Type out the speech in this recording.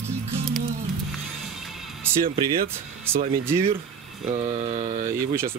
Всем привет, с вами Дивер, и вы сейчас у